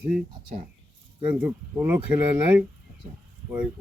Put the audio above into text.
আচ্ছা। কিন্তু কোনো খেলে নাই। আচ্ছা। ওই।